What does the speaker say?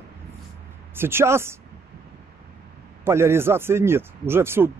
Сейчас поляризации нет. Уже все.